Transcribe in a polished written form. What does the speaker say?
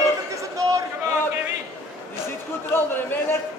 Tussendoor. Je ziet goed eronder, hè, Meindert.